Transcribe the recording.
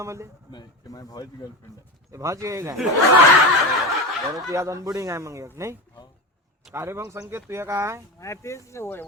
मला. नाही, ते माझ्या भावाची गर्लफ्रेंड आहे. ते भावाची आहे काय? बरं, तुझ्या अनबुडिंग आहे मग एक नाही का रे? मग संकेत, तुझ्या काय? तेच.